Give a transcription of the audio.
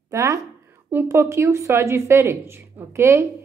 tá? Um pouquinho só diferente, ok?